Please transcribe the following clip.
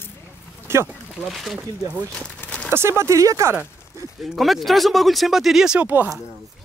Aqui, ó. Lá buscar um quilo de arroz. Tá sem bateria, cara. Como é que tu traz um bagulho sem bateria, seu porra? Não.